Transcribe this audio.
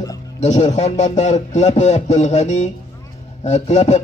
د شیرخان بندر، کلب عبدالغنی، کلب.